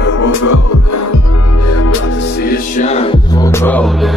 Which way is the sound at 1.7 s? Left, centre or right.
Left.